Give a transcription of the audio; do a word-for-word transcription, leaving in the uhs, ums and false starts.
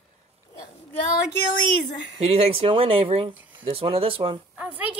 Go Achilles. Who do you think's gonna win, Avery? This one or this one? I think.